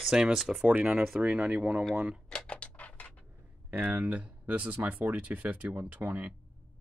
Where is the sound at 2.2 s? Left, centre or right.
Centre.